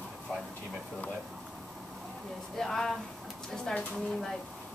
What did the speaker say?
And find your teammate for the layup? Yes, it started for me like.